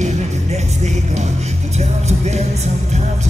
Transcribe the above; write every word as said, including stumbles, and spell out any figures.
And the next day gone. Sometimes are bad, sometimes.